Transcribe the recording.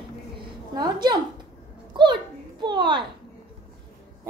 Now jump. Good boy.